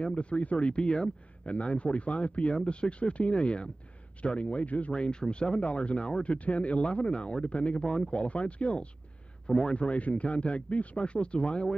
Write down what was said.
To 3:30 p.m. and 9:45 p.m. to 6:15 a.m. Starting wages range from $7 an hour to $10.11 an hour, depending upon qualified skills. For more information, contact Beef Specialists of Iowa.